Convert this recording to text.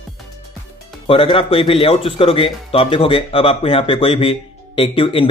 और अगर आप कोई भी लेआउट चूज करोगे तो आप देखोगे अब आपको यहाँ पे कोई भी एक्टिव इन।